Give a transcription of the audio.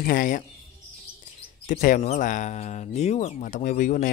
Hai á, tiếp theo nữa là nếu mà trong AV của anh em.